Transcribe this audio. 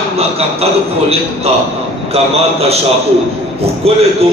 انک قد خلقت کما تشاء. ښکلی.